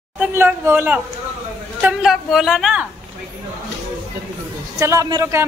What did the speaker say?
तुम लोग बोला ना। चलो अब मेरे को।